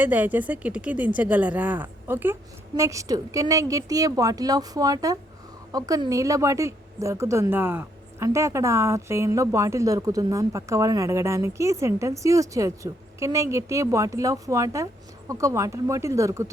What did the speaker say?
దయచేసి కిటికీ దించగలరా? Okay, next, can I get a bottle of water? ఒక నీళ్ళ బాటిల్ దొరుకుతుందా? అంటే అక్కడ ట్రైన్లో బాటిల్ దొరుకుతుందా అని పక్క వాళ్ళని అడగడానికి సెంటెన్స్ యూజ్ చేయొచ్చు. Can I get a bottle of water? ఒక వాటర్ బాటిల్ దొరుకుతుందా?